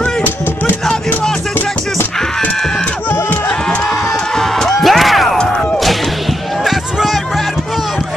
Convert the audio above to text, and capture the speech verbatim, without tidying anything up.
We love you, Austin, Texas. Ah! Bow! That's right, Red Bull.